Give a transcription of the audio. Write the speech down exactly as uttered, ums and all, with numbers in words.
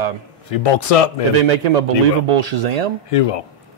If he bulks up, man. If they make him a believable Shazam, he will.